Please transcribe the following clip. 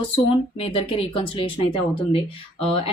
Soon మీ ఇద్దరికి reconciliation అయితే అవుతుంది.